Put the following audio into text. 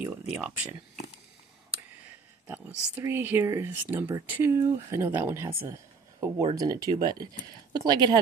You the option. That was 3. Here is number 2. I know that one has awards in it too, but it looked like it had.